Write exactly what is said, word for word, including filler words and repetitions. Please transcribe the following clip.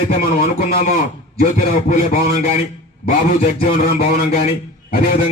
అయితే మనం అనుకున్నామో జ్యోతిరావు పూలే భవనం కానీ, బాబు జగ్జీవన్ రామ్ భవనం కానీ, అదేవిధంగా.